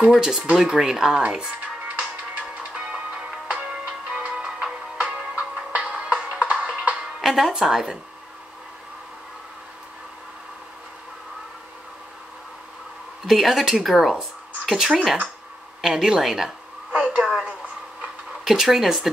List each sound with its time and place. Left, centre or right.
0.0 s speech: centre
2.0 s music: right
7.2 s speech: centre
13.3 s speech: centre
16.9 s a woman's voice: right
17.2 s speech: centre